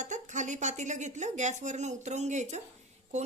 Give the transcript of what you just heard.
खाली पातेलं घेतलं, गॅसवरनं उतरवून घ्यायचं.